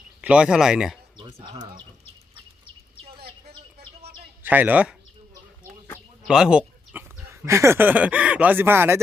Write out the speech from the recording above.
ร้อยเท่าไหร่เนี่ย 115 ใช่เหรอ 106 115นะ